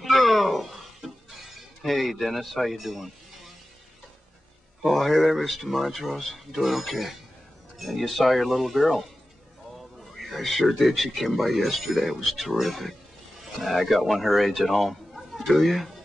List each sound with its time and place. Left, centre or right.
0.0 s a sound: centre
4.8 s speech: centre
8.2 s speech: centre
10.2 s speech: centre